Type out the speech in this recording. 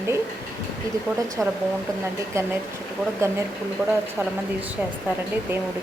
ఇది కూడా చాలా బాగుంటుందండి. గన్నేరు చెట్టు కూడా, గన్నేరు పూలు కూడా చాలామంది యూజ్ చేస్తారండి దేవుడికి.